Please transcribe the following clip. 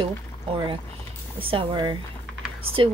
Soup or sour stew.